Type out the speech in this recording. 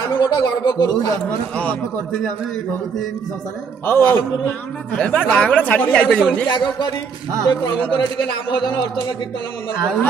ଆମେ ଗୋଟେ ଗର୍ବ କରୁ। ଜନ୍ମରେ ପାପ କରିଥିଲି ଆମେ, ଏଇ ଭୋଗୁଛି ଏମିତି ସଂସାରେ। ହଉ ହଉ, ଗାଁ ଗୁଡ଼ା ଛାଡ଼ିକି ଯାଇପାରିବନି। ତ୍ୟାଗ କରି ସେ ପ୍ରଭୁଙ୍କର ଟିକେ ନାମ ଭଜନ, ଅର୍ଚ୍ଚନ, କୀର୍ତ୍ତନ, ମନ୍ଦନ। ଆଉ।